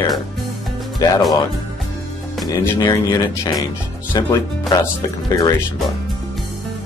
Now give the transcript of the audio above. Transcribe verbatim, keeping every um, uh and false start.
Error, data log, and engineering unit change, simply press the configuration button.